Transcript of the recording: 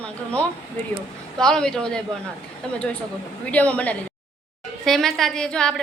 ઘરનો વિડીયો. તો હાલો મિત્રો, જય ભોળાનાથ. તમે જોઈ શકો છો, વિડીયોમાં બનાવી લેજો. જય માતાજી. જો આપણે.